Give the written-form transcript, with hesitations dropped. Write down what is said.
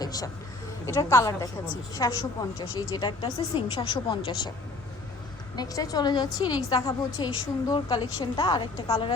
Collection. এটার colour দেখাচ্ছি, 750। এই যেটা একটা আছে সেম 750-এ। নেক্সটে চলে যাচ্ছি। নেক্সট দেখাবো হচ্ছে এই সুন্দর কালেকশনটা, আর একটা কালার।